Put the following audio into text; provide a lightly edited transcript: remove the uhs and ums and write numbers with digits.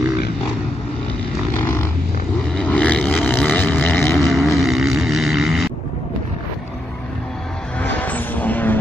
(no speech)